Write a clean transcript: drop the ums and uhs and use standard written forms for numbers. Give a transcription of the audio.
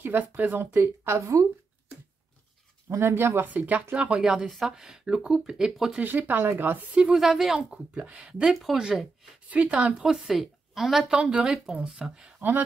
qui va se présenter à vous. On aime bien voir ces cartes-là, regardez ça, le couple est protégé par la grâce. Si vous avez en couple des projets suite à un procès, en attente de réponse,